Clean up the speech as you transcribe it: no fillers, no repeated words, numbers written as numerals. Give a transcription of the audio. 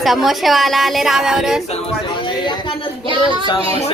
समोसेवाला आले राव्यावरून.